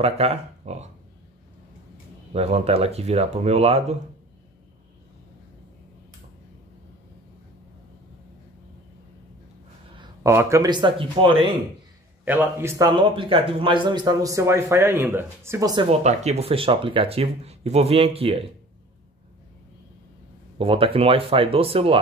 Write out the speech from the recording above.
Pra cá, ó. Levantar ela aqui e virar pro meu lado. Ó, a câmera está aqui, porém, ela está no aplicativo, mas não está no seu Wi-Fi ainda. Se você voltar aqui, eu vou fechar o aplicativo e vou vir aqui, ó. Vou voltar aqui no Wi-Fi do celular.